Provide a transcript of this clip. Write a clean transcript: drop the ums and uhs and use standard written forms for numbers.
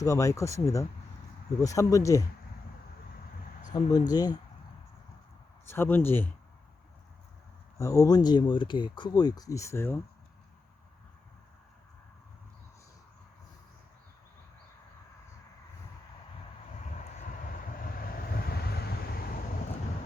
가 많이 컸습니다. 그리고 3분지, 3분지, 4분지, 5분지 뭐 이렇게 크고 있어요.